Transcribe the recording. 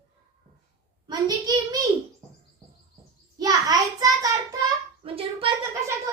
म्हणजे की मी. या आयचाच अर्थ म्हणजे रूपांतर कशात?